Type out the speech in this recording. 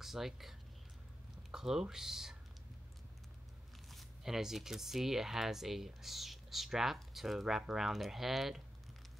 Looks like close. And as you can see, it has a strap to wrap around their head.